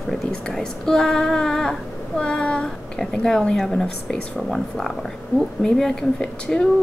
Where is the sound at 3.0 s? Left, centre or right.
Centre.